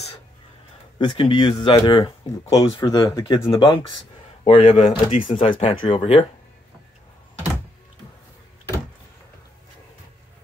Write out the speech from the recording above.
This can be used as either clothes for the kids in the bunks, or you have a decent sized pantry over here.